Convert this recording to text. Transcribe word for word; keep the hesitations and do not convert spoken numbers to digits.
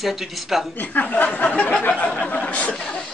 Disparu.